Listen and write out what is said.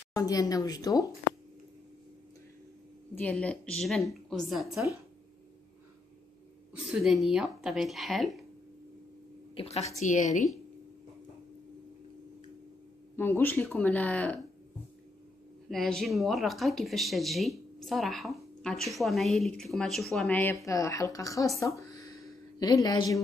ديالنا وجدوا ديال الجبن والزعتر والسودانيه بطبيعة الحال، كيبقى اختياري. ما نقولش لكم على العجين المورقه كيفاش تجي بصراحة، غتشوفوها معايا اللي قلت لكم غتشوفوها معايا في حلقة خاصة غير العجين.